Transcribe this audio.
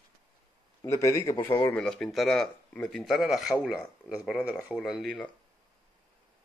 Le pedí que por favor me pintara la jaula, las barras de la jaula en lila.